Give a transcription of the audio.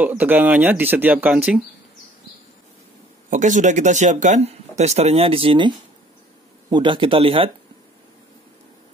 Tegangannya di setiap kancing. Oke, sudah kita siapkan testernya di sini. Mudah kita lihat.